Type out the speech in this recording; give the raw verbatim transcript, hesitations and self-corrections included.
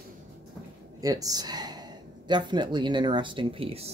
It's definitely an interesting piece.